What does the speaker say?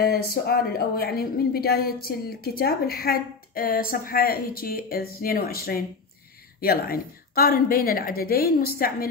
السؤال الأول يعني من بداية الكتاب لحد صفحة هيجي 22. يلا عيني، قارن بين العددين مستعمل.